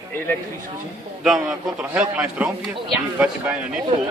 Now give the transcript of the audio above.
Elektrisch gezien? Dan komt er een heel klein stroompje, wat je bijna niet voelt.